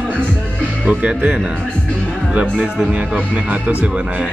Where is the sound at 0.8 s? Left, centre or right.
Right.